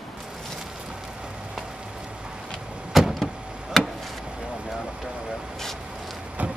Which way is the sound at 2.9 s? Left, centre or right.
Centre.